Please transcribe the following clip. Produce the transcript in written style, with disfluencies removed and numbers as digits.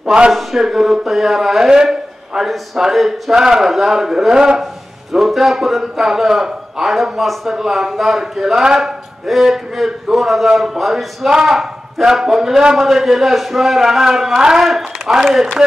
500 घरं तयार आहेत आणि 4500 घरं जोत्यापर्यंत आलं. आडम मास्तरला आमदार केला. 1 मे 2022 ला त्या बंगल्यामध्ये गेल्याशिवाय राहणार नाही. आणि.